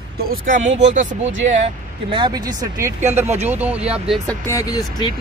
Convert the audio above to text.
तो उसका मुंह बोलता सबूत ये है कि मैं अभी जिस स्ट्रीट के अंदर मौजूद हूँ, ये आप देख सकते हैं कि ये स्ट्रीट।